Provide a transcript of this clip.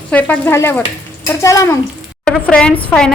स्वयंपाक झाल्यावर. तर चला मग. तर फ्रेंड्स, फायनल.